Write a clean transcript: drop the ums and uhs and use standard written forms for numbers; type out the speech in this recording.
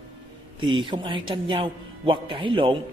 Thì không ai tranh nhau hoặc cãi lộn.